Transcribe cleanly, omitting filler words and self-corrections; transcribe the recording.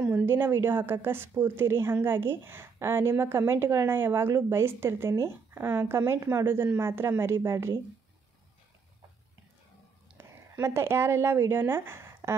ಮುಂದಿನ ವೀಡಿಯೋ ಹಾಕೋಕ್ಕೆ ಸ್ಫೂರ್ತಿ ರೀ. ಹಾಗಾಗಿ ನಿಮ್ಮ ಕಮೆಂಟ್ಗಳನ್ನ ಯಾವಾಗಲೂ ಬಯಸ್ತಿರ್ತೀನಿ. ಕಮೆಂಟ್ ಮಾಡೋದನ್ನು ಮಾತ್ರ ಮರಿಬೇಡ್ರಿ. ಮತ್ತು ಯಾರೆಲ್ಲ ವೀಡಿಯೋನ